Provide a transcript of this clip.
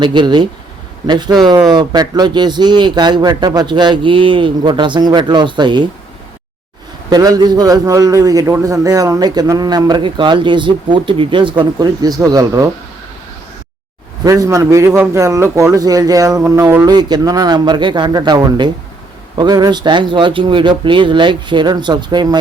దగ్గరది. Next పెట్టలు వచ్చేసి కాకి పెట్ట, పచ్చకాకి, ఇంకో డ్రెస్సింగ్ పెట్టలు వస్తాయి. పిల్లలు తీసుకోవాల్సిన వాళ్ళు మీకు ఎటువంటి సందేహాలు ఉన్నాయి, కింద ఉన్న నెంబర్కి కాల్ చేసి పూర్తి డీటెయిల్స్ కనుక్కొని తీసుకోగలరు. ఫ్రెండ్స్, మన బీడీ ఫామ్ ఛానల్లో కోళ్ళు సేల్ చేయాలనుకున్న వాళ్ళు ఈ కింద ఉన్న నెంబర్కి కాంటాక్ట్ అవ్వండి. Okay friends, thanks watching video. Please like, share and subscribe my.